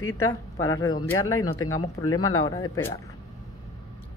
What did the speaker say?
Para redondearla y no tengamos problema a la hora de pegarlo.